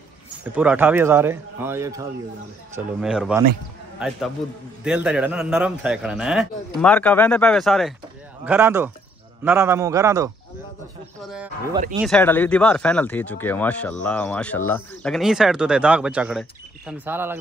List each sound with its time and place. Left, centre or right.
0.6 s a man's voice: centre